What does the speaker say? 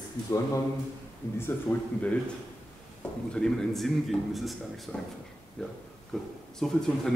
Wie soll man in dieser verrückten Welt einem Unternehmen einen Sinn geben? Das ist gar nicht so einfach. Ja, gut. So viel zu Unternehmen.